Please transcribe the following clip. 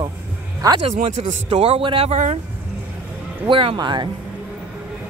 I just went to the store or whatever. Where am I?